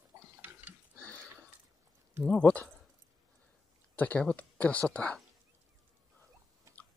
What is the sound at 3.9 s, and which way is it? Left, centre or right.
Speech, centre.